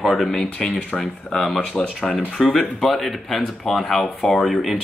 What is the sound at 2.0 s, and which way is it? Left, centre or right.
Speech, centre.